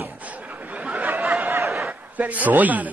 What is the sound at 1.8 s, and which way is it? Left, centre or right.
A man's voice, right.